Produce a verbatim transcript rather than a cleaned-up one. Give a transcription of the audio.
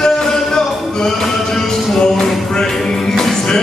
That I know that I just wanna bring these.